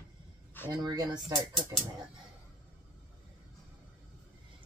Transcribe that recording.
And we're going to start cooking that.